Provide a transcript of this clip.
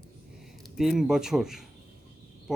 3 বছর।